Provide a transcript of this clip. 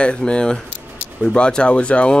Man. We brought y'all what y'all want.